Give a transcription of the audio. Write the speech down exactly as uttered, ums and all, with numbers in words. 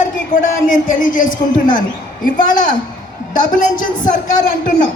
అందరికీ కూడా నేను తెలియజేసుకుంటున్నాను. ఇవాళ డబుల్ ఇంజిన్ సర్కార్ అంటున్నాం.